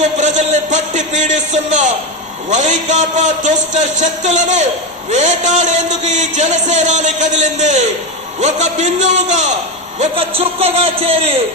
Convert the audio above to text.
ప్రజల్ని పట్టి పీడిస్తున్న వైకాపా దుష్ట శక్తులను వేటాడేందుకు ఈ జనసేనాని కదిలింది. ఒక బిందువుగా, ఒక చుక్కగా చేరి.